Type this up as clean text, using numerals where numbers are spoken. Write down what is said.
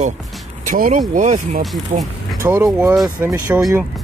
Total was, my people, total was, let me show you.